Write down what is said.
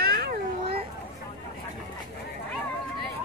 Luôn á.